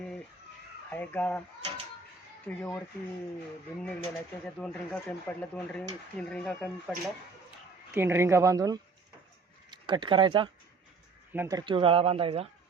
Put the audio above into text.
हा एक गाळा तुझ्यावरती भीम निघलेला आहे, त्याच्या दोन रिंगा कमी पडल्या, दोन रिंग तीन रिंगा कमी पडल्या. तीन रिंगा बांधून कट करायचा, नंतर तो गाळा बांधायचा.